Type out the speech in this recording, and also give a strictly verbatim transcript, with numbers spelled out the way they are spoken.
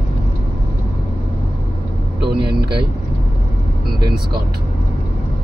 Toni and Guy, Lenskart.